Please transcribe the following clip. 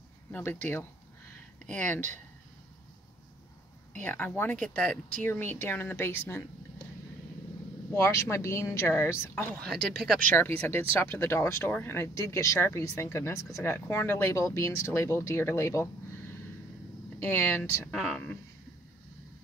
No big deal. And yeah, I want to get that deer meat down in the basement. Wash my bean jars. Oh, I did pick up Sharpies. I did stop to the dollar store, and I did get Sharpies, thank goodness, because I got corn to label, beans to label, deer to label. And